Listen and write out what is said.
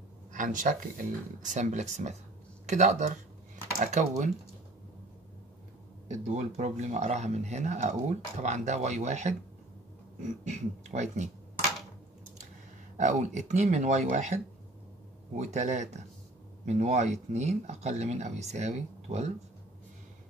عن شكل ال simplex method. كده أقدر أكون ال dual problem، اقراها من هنا. أقول طبعا ده y واحد، y اتنين، أقول اتنين من y واحد وتلاتة من y اتنين أقل من أو يساوي 12.